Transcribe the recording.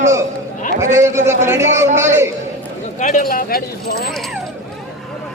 పదే జత రెడీగా ఉండాలి.